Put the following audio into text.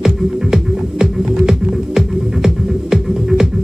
(no speech)